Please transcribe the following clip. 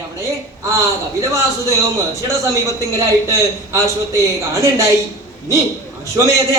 അവിടെ ആ കപിലവാസുദേവ മഹർഷിയുടെ സമീപത്തിങ്കലായിട്ട് അശ്വത്തെ കാണുണ്ടായി. ഇനി അശ്വമേധ.